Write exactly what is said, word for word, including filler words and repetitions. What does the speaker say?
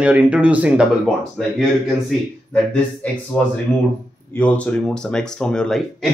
You're introducing double bonds. Like here you can see that this X was removed. You also removed some X from your life.